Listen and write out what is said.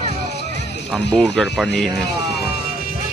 Hamburger, panini.